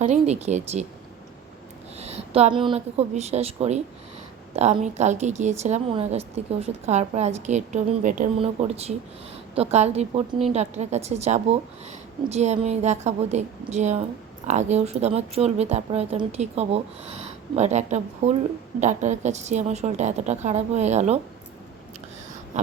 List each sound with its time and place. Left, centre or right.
0.0 s a woman's voice: right
2.0 s a woman's voice: right
22.5 s a woman's voice: right